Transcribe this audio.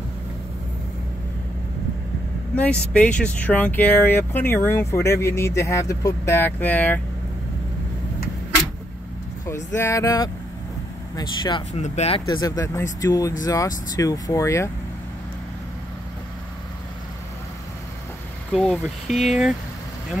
Nice spacious trunk area, plenty of room for whatever you need to have to put back there. Close that up. Nice shot from the back. Does have that nice dual exhaust too for you. Go over here, and